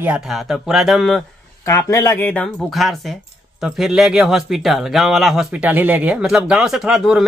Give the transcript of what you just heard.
गया था, तो पूरा एकदम कांपने लगे एकदम बुखार से। तो फिर ले गए हॉस्पिटल, गांव वाला हॉस्पिटल ही ले गए, मतलब गांव से थोड़ा दूर में।